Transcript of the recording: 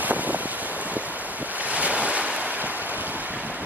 (no speech)